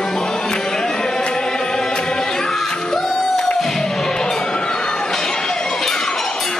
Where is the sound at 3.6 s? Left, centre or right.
Centre.